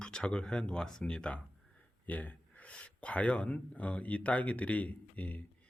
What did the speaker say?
부착을 해 놓았습니다. 예, 과연 이 딸기들이